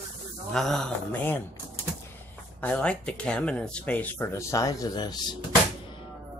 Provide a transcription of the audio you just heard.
Oh man, I like the cabinet space for the size of this.